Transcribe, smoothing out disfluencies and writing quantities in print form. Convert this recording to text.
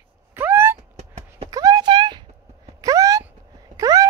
Come on. Come on, Richard. Come on. Come on.